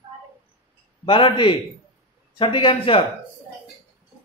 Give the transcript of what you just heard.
12ଟି। ସଠିକ ଆନ୍ସର।